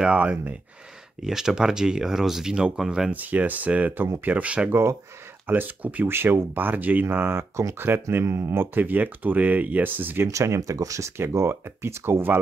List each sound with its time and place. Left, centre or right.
0.0 s speech: centre
3.1 s speech: right
4.6 s speech: right
5.5 s speech: right
6.0 s speech: right
10.2 s speech: right